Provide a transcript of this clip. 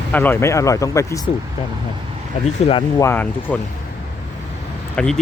อร่อยไม่อร่อยต้องไปพิสูจน์กันฮะอันนี้คือร้านวานทุกคน อันนี้